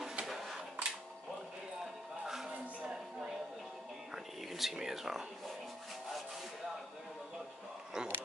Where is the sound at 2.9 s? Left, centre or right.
Centre.